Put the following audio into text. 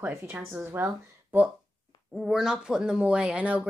Quite a few chances as well, but we're not putting them away. I know.